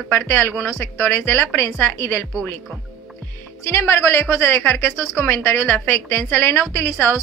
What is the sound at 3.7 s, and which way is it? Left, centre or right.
Speech, left.